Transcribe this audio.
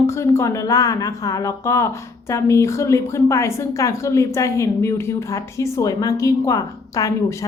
ขึ้นกอนโดล่านะคะ แล้วก็จะมีขึ้นลิฟต์ขึ้นไป ซึ่งการขึ้นลิฟต์จะเห็นวิวทิวทัศน์ที่สวยมากยิ่งกว่าการอยู่ชั้น